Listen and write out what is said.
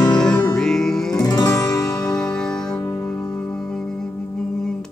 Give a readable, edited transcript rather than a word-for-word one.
Very end.